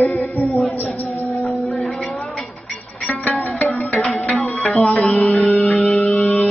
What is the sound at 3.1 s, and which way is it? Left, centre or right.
Music, left.